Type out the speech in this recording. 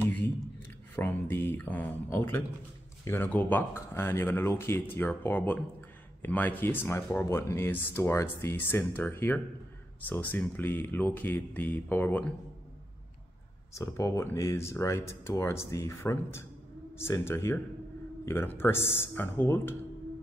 TV from the outlet. You're going to go back and you're going to locate your power button. In my case, my power button is towards the center here. So simply locate the power button. So the power button is right towards the front center here. You're going to press and hold.